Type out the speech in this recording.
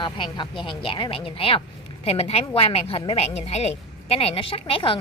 Hợp hàng thật và hàng giả mấy bạn nhìn thấy không? Thì mình thấy qua màn hình mấy bạn nhìn thấy liền. Cái này nó sắc nét hơn.